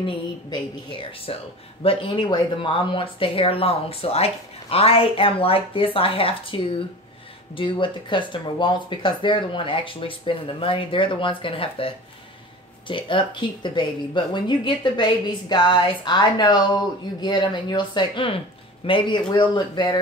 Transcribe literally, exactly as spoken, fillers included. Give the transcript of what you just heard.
Need baby hair. So, but anyway, the mom wants the hair long. So I, I am like this. I have to do what the customer wants because they're the one actually spending the money. They're the ones gonna have to, to upkeep the baby. But when you get the babies, guys, I know you get them and you'll say, mm, maybe it will look better.